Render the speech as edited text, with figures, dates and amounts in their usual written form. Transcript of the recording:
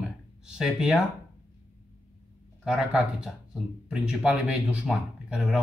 Sepia, caracatița. Sunt principalii mei dușmani pe care vreau.